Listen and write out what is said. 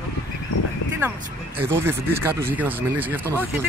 Τι να μας πούν. Εδώ ο διευθυντής κάποιος βγήκε να σας μιλήσει γι' αυτό, να σας Όχι.